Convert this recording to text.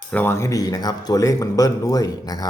ระวังให้ดีนะครับ ตัวเลขมันเบิ้ลด้วยนะครับ